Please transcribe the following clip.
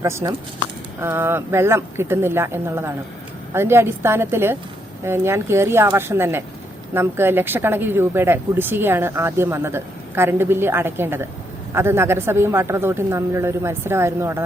പ്രശ്നം വെള്ളം കിട്ടുന്നില്ല എന്നുള്ളതാണ്. അതിന്റെ അടിസ്ഥാനത്തിൽ ഞാൻ കയറിയ ആ വർഷം തന്നെ നമുക്ക് ലക്ഷക്കണക്കിന് രൂപയുടെ കുടിശ്ശികയാണ് ആദ്യം വന്നത്, കറണ്ട് ബില്ല് അടയ്ക്കേണ്ടത്. അത് നഗരസഭയും വാട്ടർ അതോറിറ്റിയും തമ്മിലുള്ള ഒരു മത്സരമായിരുന്നു അവിടെ.